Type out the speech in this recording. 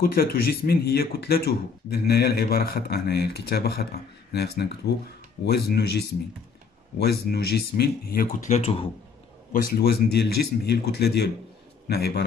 كتلة جسم هي كتلته. هنايا العبارة خطأ، هنايا الكتابة خطأ، هنا خصنا نكتبو وزن جسم، وزن جسم هي كتلته، واش الوزن ديال الجسم هي الكتلة ديالو. هنا عبارة.